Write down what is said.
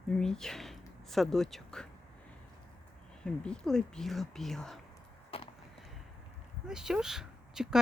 Мій садочок. Біле, біле, біле. Ну що ж, чекаю.